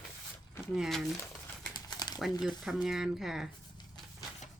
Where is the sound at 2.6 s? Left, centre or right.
Centre.